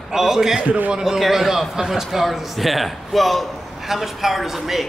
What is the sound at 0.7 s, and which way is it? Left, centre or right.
Speech, right.